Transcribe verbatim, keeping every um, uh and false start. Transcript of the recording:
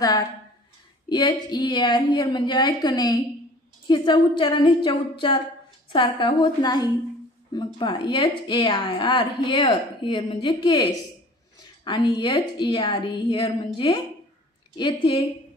H E R hair म्हणजे ऐकणे. ह्याचा उच्चार आणि ह्याचा उच्चार सारखा होत नाही. मग पहा, H A I R hair, hair म्हणजे केस आणि H E R E here म्हणजे येथे.